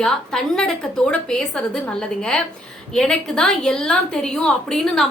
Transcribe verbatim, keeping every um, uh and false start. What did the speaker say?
தன்னடக்கத்தோட பேசுறது நல்லதுங்க. எனக்கு தான் எல்லாம் தெரியும் அப்படின்னு.